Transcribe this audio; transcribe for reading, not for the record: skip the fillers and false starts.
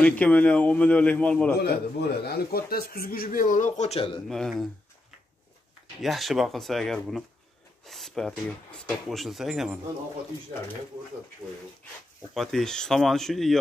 12 million, 10 millionlik mol bo'ladi. Bo'ladi, bo'ladi. Ani kattasi kuzgi bemalol qochadi. Yaxshi boqilsa agar buni sifatiga sifat qo'shilsa agar buni. Mana ovqat yeyishlarini ham ko'rsatib qo'ying. Ovqat yeyish somoni shunday.